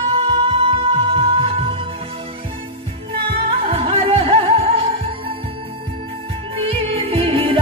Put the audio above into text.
나를.